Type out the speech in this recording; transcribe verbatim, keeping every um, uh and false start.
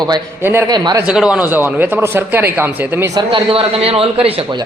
ભાઈ, એને કઈ મારે ઝઘડવાનો જવાનું, એ તમારું સરકારી કામ છે, તમે સરકાર દ્વારા તમે એનો હલ કરી શકો છો.